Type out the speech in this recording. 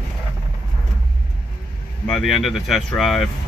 By the end of the test drive,